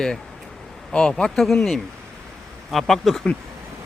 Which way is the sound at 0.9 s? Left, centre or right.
Centre.